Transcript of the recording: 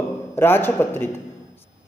राजपत्रित.